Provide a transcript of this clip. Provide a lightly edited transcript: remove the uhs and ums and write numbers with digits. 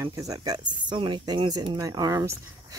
Because I've got so many things in my arms.